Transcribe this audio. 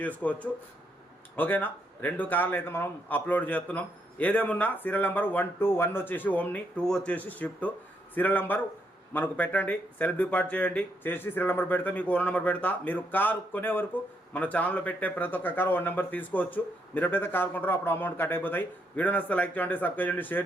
చేసుకోవచ్చు. ఓకేనా? రెండు కార్లు అయితే మనం అప్లోడ్ చేస్తున్నాం. ఏదేమున్నా సీరియల్ నెంబర్ 1 2 1 వచ్చేసి ఓమ్ని, 2 వచ్చేసి Swift. Serial number మనకు పెట్టండి, సెల్ఫ్ డిపాజిట్ చేయండి. చేసి సీరియల్ నెంబర్ పెడితే మీకు ఓనర్ నెంబర్ పెడతా. మీరు కారు కొనే వరకు మన ఛానల్లో పెట్టే ప్రతి ఒక్క car owner number తీసుకోవచ్చు. మీరు ఎప్పుడైతే కారు కొంటారో అప్పుడు అమౌంట్ కట్ అయిపోతాయి. వీడియో నచ్చితే లైక్ చేయండి, సబ్స్క్రైబ్ చేయండి, షేర్.